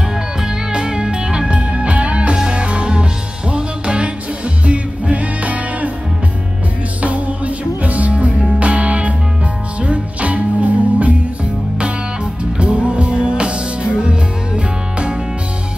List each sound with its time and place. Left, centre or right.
0.4 s music: right
1.5 s music: right
2.3 s music: right
2.6 s music: right
4.6 s music: right
7.0 s music: right
12.5 s music: right